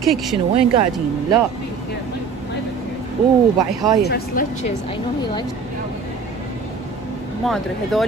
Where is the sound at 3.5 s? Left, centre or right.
Centre.